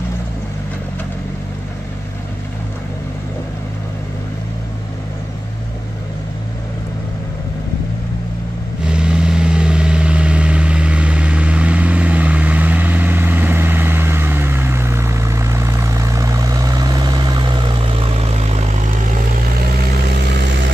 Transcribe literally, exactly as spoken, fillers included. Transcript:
(no speech)